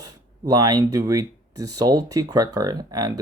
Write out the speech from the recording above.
Lined with salty cracker and